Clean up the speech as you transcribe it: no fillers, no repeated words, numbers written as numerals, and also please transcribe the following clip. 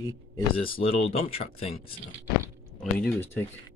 Is this little dump truck thing. So all you do is take